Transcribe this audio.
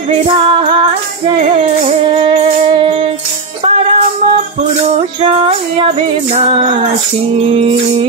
विराजे, परम पुरुष अविनाशी।